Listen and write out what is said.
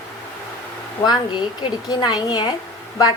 वांगी खिडकी नाही आहेत. बाकी.